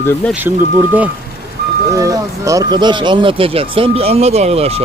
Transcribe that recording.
Dediler. Şimdi burada arkadaş anlatacak. Sen bir anlat arkadaşlar.